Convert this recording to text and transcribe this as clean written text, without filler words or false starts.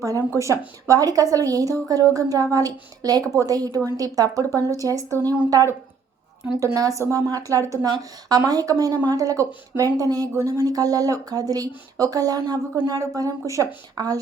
పరంకుశం. వాడికి అసలు ఏదో ఒక రోగం రావాలి, లేకపోతే ఇటువంటి తప్పుడు పనులు చేస్తూనే ఉంటాడు అంటున్న సుమ మాట్లాడుతున్న అమాయకమైన మాటలకు వెంటనే గుణమణి కళ్ళల్లో కదిలి ఒకలా నవ్వుకున్నాడు పరంకుశం.